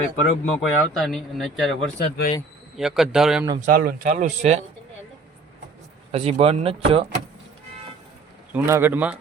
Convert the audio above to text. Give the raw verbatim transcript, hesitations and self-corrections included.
પરબમાં કોઈ આવતા નહીં અને અત્યારે વરસાદ ભાઈ એક જ ધારો એમને ચાલુ ને ચાલુ જ છે, હજી બંધ નથી થયો જુનાગઢમાં.